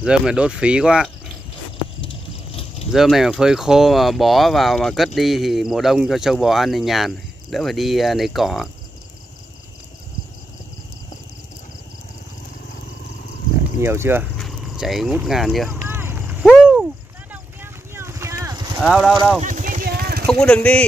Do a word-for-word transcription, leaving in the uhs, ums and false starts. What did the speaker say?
Rơm này đốt phí quá. Rơm này mà phơi khô mà bó vào mà cất đi thì mùa đông cho trâu bò ăn thì nhàn, đỡ phải đi lấy cỏ. Nhiều chưa? Chảy ngút ngàn chưa? Đâu đâu đâu. Không có đường đi.